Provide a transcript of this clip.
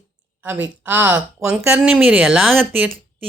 అవి ఆ వంకర్ని మీరు ఎలాగ.